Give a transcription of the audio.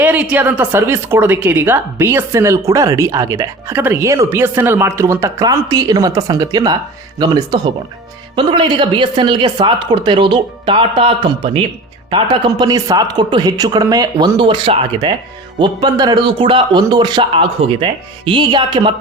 ರೀತಿಯಾದಂಥ ಸರ್ವಿಸ್ ಕೊಡೋದಕ್ಕೆ ಇದೀಗ BSNL ಕೂಡ ರೆಡಿ ಆಗಿದೆ. ಹಾಗಾದ್ರೆ ಏನು BSNL ಮಾಡ್ತಿರುವಂಥ ಕ್ರಾಂತಿ ಎನ್ನುವಂಥ ಸಂಗತಿಯನ್ನ ಗಮನಿಸ್ತಾ ಹೋಗೋಣ. ಬಂಧುಗಳೇ, ಇದೀಗ BSNLಗೆ ಸಾಥ್ ಕೊಡ್ತಾ ಇರೋದು ಟಾಟಾ ಕಂಪನಿ. ಟಾಟಾ ಕಂಪನಿ ಸಾಥ್ ಕೊಟ್ಟು ಹೆಚ್ಚು ಕಡಿಮೆ ಒಂದು ವರ್ಷ ಆಗಿದೆ. ಒಪ್ಪಂದ ನಡೆದು ಕೂಡ ಒಂದು ವರ್ಷ ಆಗಿ ಹೋಗಿದೆ. ಈಗ ಯಾಕೆ ಮತ್ತೆ